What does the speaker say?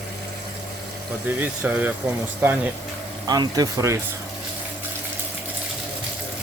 Подивіться, в якому стані антифриз.